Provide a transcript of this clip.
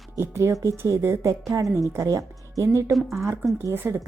ഇത്രയൊക്കെ ചെയ്തത് തെറ്റാണെന്ന് എനിക്കറിയാം. എന്നിട്ടും ആർക്കും കേസെടുക്കാൻ.